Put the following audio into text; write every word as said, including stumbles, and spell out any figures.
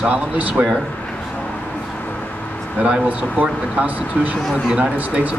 Solemnly swear that I will support the Constitution of the United States of